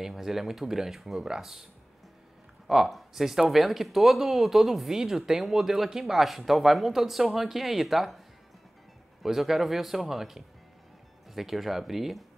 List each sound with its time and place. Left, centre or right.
0.0 s speech: centre
2.7 s speech: centre
9.2 s speech: centre